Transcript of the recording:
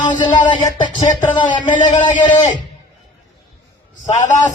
ಜಿಲ್ಲಾದ 8 ಕ್ಷೇತ್ರದ MLAಗಳಾಗಿರಿ. ಸಾದಾ.